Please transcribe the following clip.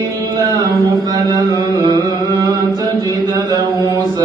الله فلن تجد له.